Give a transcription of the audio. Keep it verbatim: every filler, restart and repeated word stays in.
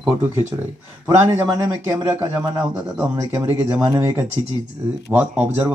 Photo खींच रही। पुराने जमाने में कैमरा का जमाना होता था, तो हमने कैमरे के जमाने में एक अच्छी चीज बहुत ऑब्जर्व।